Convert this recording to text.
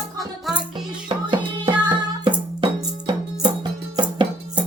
যখন থাকি শুইয়া।